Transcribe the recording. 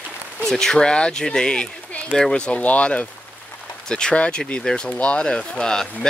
It's a tragedy. There was a lot of, it's a tragedy. There's a lot of